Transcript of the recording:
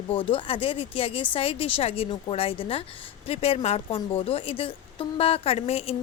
ಅದೇ ರೀತಿಯಾಗಿ side dish ಆಗಿಯೂ ಕೂಡ ಇದನ್ನು ಪ್ರಿಪೇರ್ ಮಾಡ್ಕೊಳ್ಬೋದು. ಇದು ತುಂಬ ಕಡಿಮೆ.